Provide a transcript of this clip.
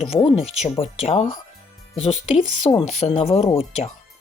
Червоних чоботях зустрів сонце на воротях.